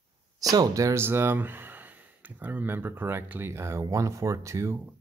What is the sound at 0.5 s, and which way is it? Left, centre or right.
Speech, right.